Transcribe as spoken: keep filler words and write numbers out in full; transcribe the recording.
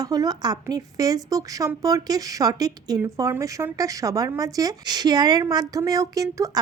হলো আপনি ফেসবুক সম্পর্কে সঠিক ইনফরমেশনটা সবার মাঝে শেয়ারের মাধ্যমেও কিন্তু।